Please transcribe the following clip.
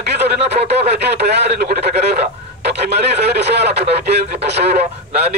Agizo linapotoka juu tayari ni kulitekeleza. Tukimaliza hili swala, tuna ujenzi Busulwa nani.